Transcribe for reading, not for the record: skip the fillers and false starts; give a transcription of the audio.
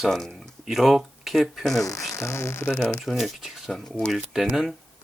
이렇게 표현해 봅시다. 5보다 작은 수는 이렇게 직선, 5일 때는.